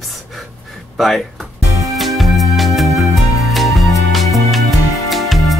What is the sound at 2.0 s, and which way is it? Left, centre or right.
Music, centre.